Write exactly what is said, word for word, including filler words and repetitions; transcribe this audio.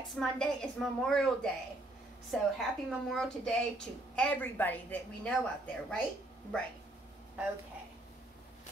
Next Monday is Memorial Day. So happy Memorial Day to everybody that we know out there, right? Right. Okay.